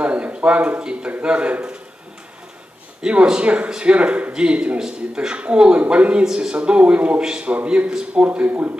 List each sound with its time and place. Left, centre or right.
0.0 s a sound: right
1.2 s speech: right
3.0 s a man's voice: centre; by 8.7 s right